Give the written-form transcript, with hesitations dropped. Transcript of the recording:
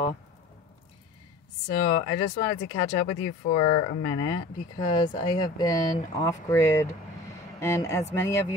So I just wanted to catch up with you for a minute because I have been off grid, and as many of you